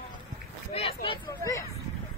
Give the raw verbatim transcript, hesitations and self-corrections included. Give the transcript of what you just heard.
Vest, vest, vest!